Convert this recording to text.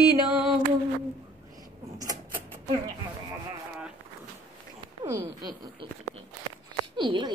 No.